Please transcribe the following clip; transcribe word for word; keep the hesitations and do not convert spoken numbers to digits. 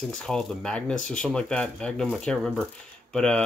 Thing's called the Magnus or something like that. Magnum, I can't remember. But uh,